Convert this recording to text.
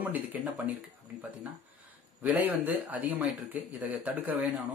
Government இதுக்கு என்ன பண்ணிருக்கு அப்படின்னு பார்த்தீங்கன்னா, விலை வந்து அதிகமாயிட்டு இருக்கு, இதை தடுக்க வேணாலும்.